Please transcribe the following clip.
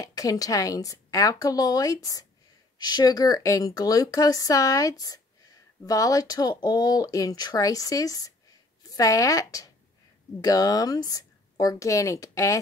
Contains alkaloids, sugar and glucosides, volatile oil in traces, fat, gums, organic